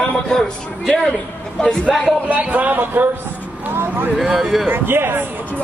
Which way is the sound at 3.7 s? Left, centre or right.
Right.